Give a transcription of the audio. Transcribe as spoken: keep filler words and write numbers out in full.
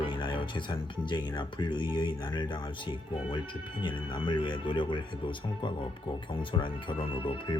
인하여 재산 분쟁이나 불의의 난을 당할 수 있고 월주 편인은 남을 위해 노력을 해도 성과가 없고 경솔한 결혼으로 불.